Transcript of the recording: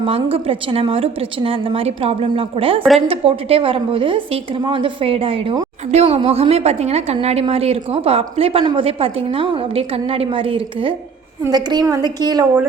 மங்கு பிரச்சனை, மறு பிரச்சனை, அந்த மாதிரி ப்ராப்ளம்லாம் கூட தொடர்ந்து போட்டுகிட்டே வரும்போது சீக்கிரமாக வந்து ஃபேட் ஆகிடும். அப்படியே உங்கள் முகமே பார்த்தீங்கன்னா கண்ணாடி மாதிரி இருக்கும். இப்போ அப்ளை பண்ணும்போதே பார்த்தீங்கன்னா அப்படியே கண்ணாடி மாதிரி இருக்குது. இந்த க்ரீம் வந்து கீழே.